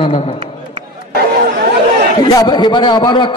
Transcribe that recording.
না না, এবারে আবারও।